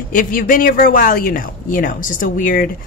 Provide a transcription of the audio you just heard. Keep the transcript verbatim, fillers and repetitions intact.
If you've been here for a while, you know, you know, it's just a weird